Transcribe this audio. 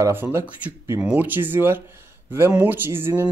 Tarafında küçük bir murç izi var ve murç izinin